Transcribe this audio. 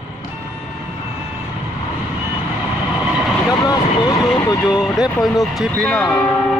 1377 Depo Induk Cipinang.